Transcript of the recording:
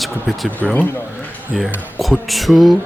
뷔페집이고요. 예, 고추.